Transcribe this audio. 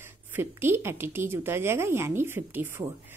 50 एटिटीज उतर जाएगा यानी 54।